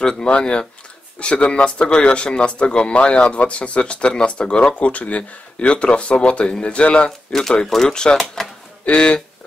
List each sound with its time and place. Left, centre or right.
0.0 s speech: centre
7.3 s speech: centre
7.9 s speech: centre